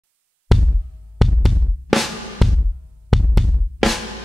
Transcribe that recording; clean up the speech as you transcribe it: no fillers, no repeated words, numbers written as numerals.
(no speech)